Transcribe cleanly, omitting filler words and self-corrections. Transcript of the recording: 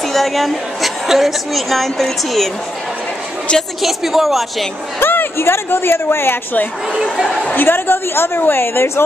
See that again? Bittersweet 913. Just in case people are watching. Bye! You gotta go the other way, actually. You gotta go the other way. There's